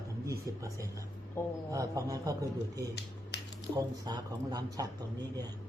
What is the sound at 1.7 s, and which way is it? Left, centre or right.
A man's voice, centre.